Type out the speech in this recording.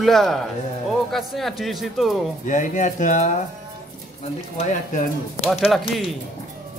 Gula. Ya. Oh, khasnya di situ. Ya, ini ada nanti kuahnya ada anu. Oh, ada lagi.